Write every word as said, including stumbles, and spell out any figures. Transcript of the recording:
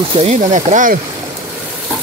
Ainda, né, claro.